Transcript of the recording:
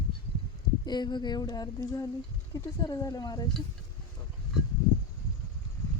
हे बघा, एवढे अर्धी झाली. किती सारं झालं मारायचे.